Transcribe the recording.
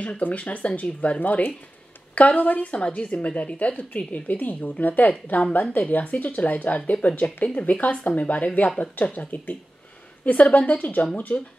Commissioner Sanjeev Verma होरें कारोबारी समाजी जिम्मेदारी तैह्त उत्तरी रेलवे दी योजना तैह्त रामबन ते रियासी च चलाए जा'रदे प्रोजेक्टें ते विकास कम्में बारै व्यापक चर्चा कीती। इस सरबंधै च जम्मू च।